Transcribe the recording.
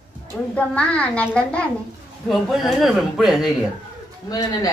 உளுத்தம்மா நல்லம் தானே. இப்படி செய்றீங்க?